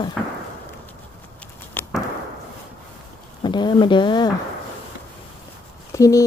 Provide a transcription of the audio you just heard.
มาเด้อ มาเด้อ ที่นี่